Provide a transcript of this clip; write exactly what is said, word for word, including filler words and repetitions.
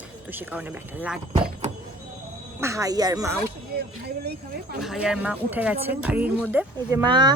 তো সে কারণে ব্যাগটা লাগবে। ভাই আর মা ভাই আর মা উঠে গেছে গাড়ির মধ্যে। এই যে মা।